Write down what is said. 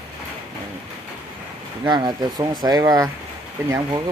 พี่น้องอาจจะสงสัยว่าเป็นหยังผมคือ